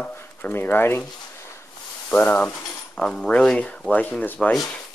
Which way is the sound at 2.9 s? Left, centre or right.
Centre.